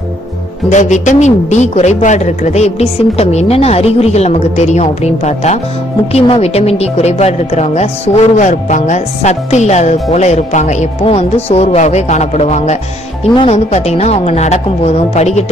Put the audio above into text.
இந்த vitamin D குறைபாடு இருக்கிறத எப்படி சிம்டம், என்னென்ன அறிகுறிகள் நமக்கு தெரியும் அப்படின்னு பார்த்தா, முக்கியமாக விட்டமின் டி குறைபாடு இருக்கிறவங்க சோர்வாக இருப்பாங்க, சத்து இல்லாதது போல இருப்பாங்க, எப்பவும் வந்து சோர்வாகவே காணப்படுவாங்க. இன்னொன்று வந்து பார்த்தீங்கன்னா அவங்க நடக்கும் போதும் படிக்கட்டு